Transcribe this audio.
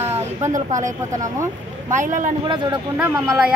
ఇబ్బందులు పాలైపోతున్నాము. మహిళలను కూడా చూడకుండా మమ్మల్ని.